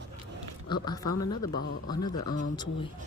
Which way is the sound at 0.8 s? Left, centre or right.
Centre.